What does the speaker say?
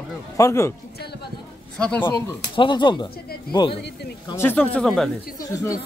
Farqi yo'q. Sotilsa oldu. Sotilsa oldi. Bo'ldi. Chesnok necha so'm berdingiz? Chesnok.